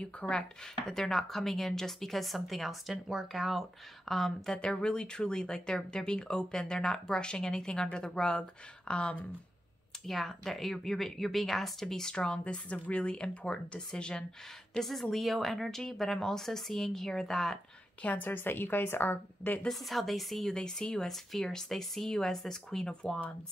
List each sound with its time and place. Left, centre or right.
0.0 s speech: centre
10.0 s speech: centre
14.7 s speech: centre
18.0 s a woman's voice: left
19.7 s speech: centre